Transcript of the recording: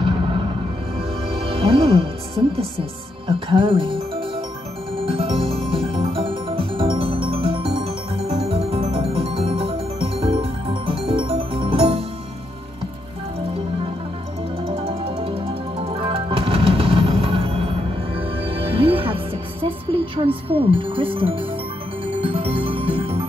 Emerald synthesis occurring. You have successfully transformed crystals.